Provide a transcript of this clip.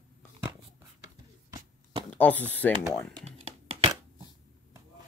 Also the same one.